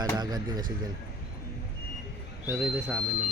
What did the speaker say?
Alaga din kasi dyan. Pero hindi sa amin naman.